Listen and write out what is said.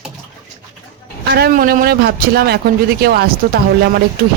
আর আমি মনে মনে ভাবছিলাম এখন যদি কেউ আসতো তাহলে আমার একটু।